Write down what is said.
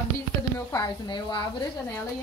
A vista do meu quarto, né? Eu abro a janela e